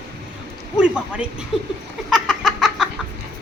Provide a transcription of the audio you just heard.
উরি বাবারে।